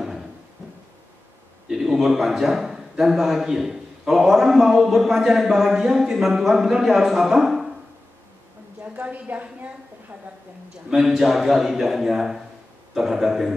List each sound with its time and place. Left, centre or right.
1.7 s a man's voice: centre
8.8 s a woman's voice: right
10.9 s a man's voice: centre